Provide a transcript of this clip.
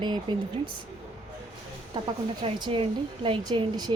Ready అయిపోయింది friends. తప్పకుండా try చేయండి, లైక్ చేయండి, షేర్.